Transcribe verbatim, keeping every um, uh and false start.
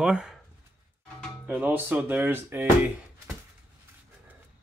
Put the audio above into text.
And also there's a